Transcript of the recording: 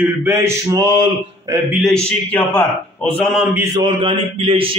5 mol bileşik yapar. O zaman biz organik bileşik